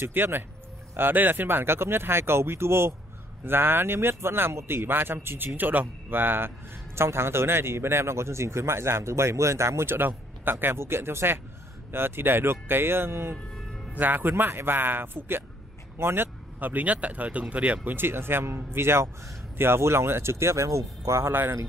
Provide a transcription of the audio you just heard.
Trực tiếp này. Đây là phiên bản cao cấp nhất hai cầu Biturbo. Giá niêm yết vẫn là 1 tỷ 399 triệu đồng và trong tháng tới này thì bên em đang có chương trình khuyến mại giảm từ 70 đến 80 triệu đồng, tặng kèm phụ kiện theo xe. Thì để được cái giá khuyến mại và phụ kiện ngon nhất, hợp lý nhất tại từng thời điểm, quý anh chị đang xem video thì vui lòng liên hệ trực tiếp với em Hùng qua hotline đang đính.